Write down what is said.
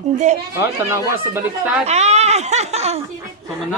Hindi. Ay, tanawa sa baliktad. Ah! So,